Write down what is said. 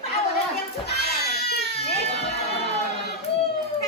把我的电出来了。